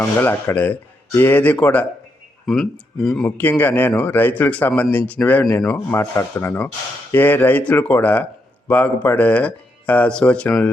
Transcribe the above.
దొంగలు అక్కడే. ఏది కూడా ముఖ్యంగా నేను రైతులకు సంబంధించినవే నేను మాట్లాడుతున్నాను. ఏ రైతులు కూడా బాగుపడే సూచనలు.